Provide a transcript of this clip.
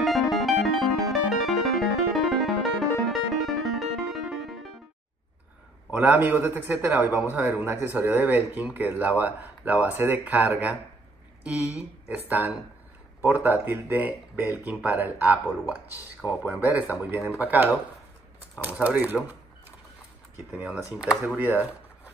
Hola amigos de TechCetera, hoy vamos a ver un accesorio de Belkin que es la base de carga y stand portátil de Belkin para el Apple Watch. Como pueden ver, está muy bien empacado. Vamos a abrirlo. Aquí tenía una cinta de seguridad.